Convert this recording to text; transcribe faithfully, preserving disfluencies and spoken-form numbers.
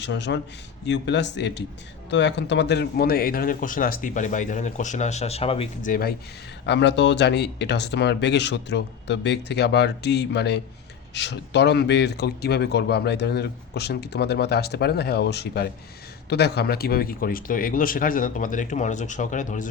সমান সমান you plus এটি। তো এখন তোমাদের মনে এই ধরনের কোশ্চেন আসতেই পারে বা এই ধরনের কোশ্চেন আসা স্বাভাবিক যে ভাই, আমরা তো জানি এটা হচ্ছে তোমার বেগের সূত্র, তো বেগ থেকে আবার টি মানে ত্বরণ বের কীভাবে করবো আমরা? এই ধরনের কোশ্চেন কি তোমাদের মাথায় আসতে পারে না? হ্যাঁ, অবশ্যই পারে। তো দেখো আমরা কীভাবে কী করি। তো এগুলো শেখার জন্য তোমাদের একটু মনোযোগ সহকারে ধৈর্য।